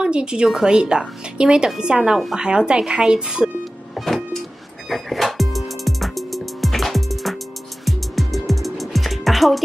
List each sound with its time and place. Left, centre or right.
0.0 s a woman's voice: centre
3.9 s vehicle: centre
4.8 s music: centre